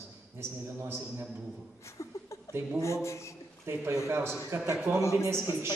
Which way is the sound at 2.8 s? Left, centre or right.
Left.